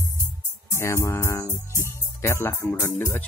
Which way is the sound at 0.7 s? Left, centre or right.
Left.